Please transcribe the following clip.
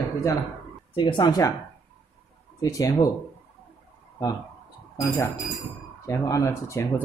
就这样了。这个上下，这个前后啊，上下前后按照这前后。